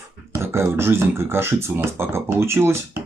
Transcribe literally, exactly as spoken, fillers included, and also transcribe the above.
Такая вот жиденькая кашица у нас пока получилась.